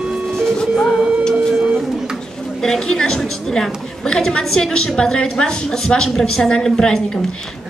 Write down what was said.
Дорогие наши учителя, мы хотим от всей души поздравить вас с вашим профессиональным праздником.